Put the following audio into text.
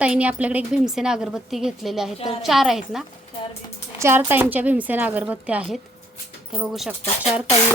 ताईंनी आपल्याकडे एक भीमसेन अगरबत्ती घेतलेली आहे. तर चार आहेत ना? चार ताईंच्या भीमसेन अगरबत्ती आहेत. हे बघू शकता, चार ताईंनी.